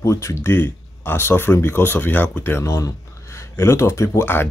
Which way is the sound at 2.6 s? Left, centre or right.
Left.